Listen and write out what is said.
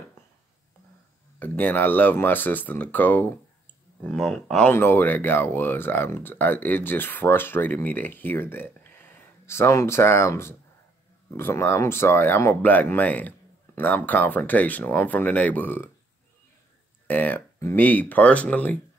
Again, I love my sister Nicole. I don't know who that guy was. It just frustrated me to hear that. Sometimes, I'm sorry, I'm a black man. And I'm confrontational. I'm from the neighborhood. And me personally,